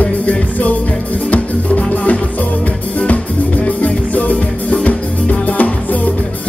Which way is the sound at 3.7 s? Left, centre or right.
Left.